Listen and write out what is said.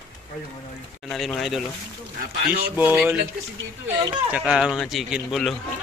Natin mga idol, oh. Fish ball. Tsaka mga chicken ball, oh.